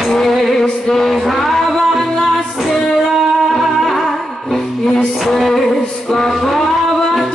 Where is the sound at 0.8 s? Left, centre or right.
Centre.